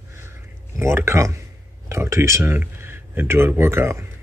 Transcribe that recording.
More to come. Talk to you soon. Enjoy the workout.